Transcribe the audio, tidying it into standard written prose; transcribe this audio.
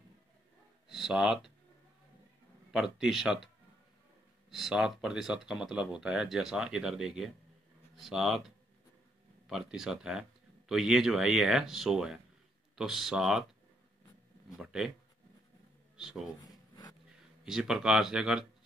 7%, 7% का मतलब होता है, जैसा इधर देखिए 7% है, तो ये जो है ये है 100 है, तो 7/100। इसी प्रकार से अगर